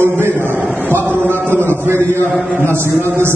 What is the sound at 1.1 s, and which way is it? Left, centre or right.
A man's voice, right.